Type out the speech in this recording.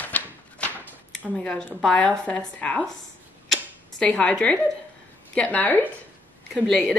Oh my gosh, buy our first house, stay hydrated, get married, complete.